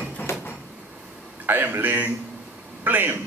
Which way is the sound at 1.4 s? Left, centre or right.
Right.